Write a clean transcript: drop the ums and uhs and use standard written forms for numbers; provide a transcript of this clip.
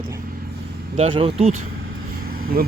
Даже отут ми.